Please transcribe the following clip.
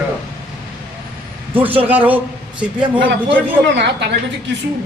জোট সরকার হোক, সিপিএম হোক, বিজেপি হোক। পরিপূর্ণ না, তারা কিছু।